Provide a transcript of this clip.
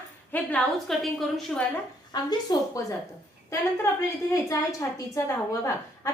हे blouse cutting करून शिवायला अगदी सोपं जातं. त्यानंतर आपल्याला इथे घ्यायचा आहे छातीचा 10वा भाग.